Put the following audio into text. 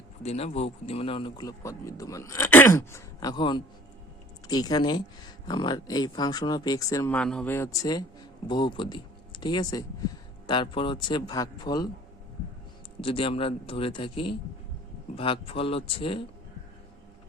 একপদী না, বহুপদী মানে অনেকগুলো পদ বিদ্যমান। এখন এইখানে আমার এই function of x এর মান হবে হচ্ছে বহুপদী, ঠিক আছে? তারপর হচ্ছে ভাগফল যদি আমরা ধরে থাকি, ভাগফল হচ্ছে।